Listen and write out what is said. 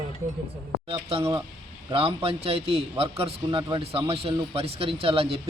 వ్యాప్తంగా గ్రామ పంచాయతీ వర్కర్స్కు ఉన్నటువంటి సమస్యలను పరిష్కరించాలని చెప్పి.